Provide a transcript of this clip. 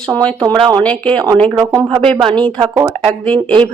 সময় তোমরা অনেকে অনেক রকমভাবে বানিয়ে থাকো, একদিন এই।